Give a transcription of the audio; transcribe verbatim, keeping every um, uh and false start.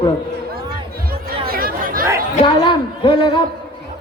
ยายลั่นเชิญเลยครับ